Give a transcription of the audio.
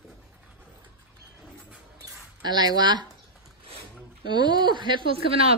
อะไรวะ โอ้ headphones coming off.